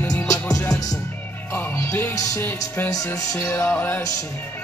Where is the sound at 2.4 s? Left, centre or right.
Left.